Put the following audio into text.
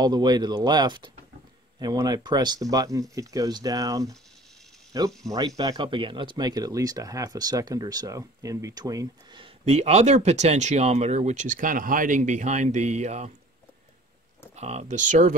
All the way to the left, and when I press the button, it goes down. Nope, right back up again. Let's make it at least a half a second or so in between. The other potentiometer, which is kind of hiding behind the servo